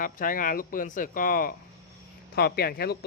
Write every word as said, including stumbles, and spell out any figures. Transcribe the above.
ครับใช้งานลูกปืนสึกก็ ถอดเปลี่ยนแค่ลูก